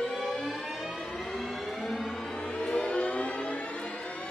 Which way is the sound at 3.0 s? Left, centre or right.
Left.